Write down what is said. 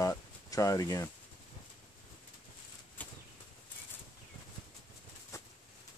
Try it again.